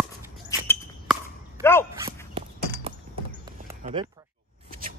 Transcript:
Go! Are they?